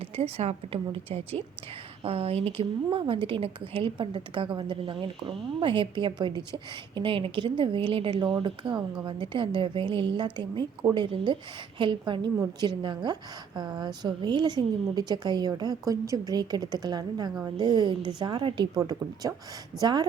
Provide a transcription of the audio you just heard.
எடுத்து சாப்பிட்டு முடித்தாச்சு. இன்றைக்கி உம்மா வந்துட்டு எனக்கு ஹெல்ப் பண்ணுறதுக்காக வந்திருந்தாங்க. எனக்கு ரொம்ப ஹாப்பியாக போயிடுச்சு. ஏன்னா எனக்கு இருந்த வேலையோட லோடுக்கு அவங்க வந்துட்டு அந்த வேலை எல்லாத்தையுமே கூட இருந்து ஹெல்ப் பண்ணி முடிச்சிருந்தாங்க. ஸோ வேலை செஞ்சு முடித்த கையோட கொஞ்சம் பிரேக் எடுத்துக்கலான்னு நாங்கள் வந்து இந்த ஜாரா டீ போட்டு குடித்தோம். ஜாரா.